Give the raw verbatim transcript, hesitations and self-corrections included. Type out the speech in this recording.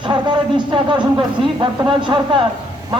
সরকারের দৃষ্টি আকর্ষণ করছি, বর্তমান সরকার।